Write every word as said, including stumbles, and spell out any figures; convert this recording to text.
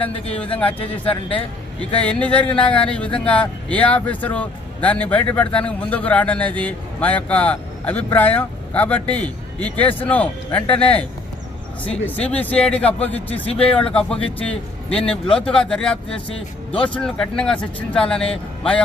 అందుకు ఈ విధంగా హత్య చేశారంటే ఇక ఎన్ని జరిగినా కానీ ఈ విధంగా ఏ ఆఫీసరు దాన్ని బయట పెడతానికి ముందుకు రాడనేది మా యొక్క అభిప్రాయం. కాబట్టి ఈ కేసును వెంటనే సిబిసిఐడికి అప్పగించి, సిబిఐ వాళ్ళకి అప్పగించి, దీన్ని లోతుగా దర్యాప్తు చేసి దోషులను కఠినంగా శిక్షించాలని మా యొక్క.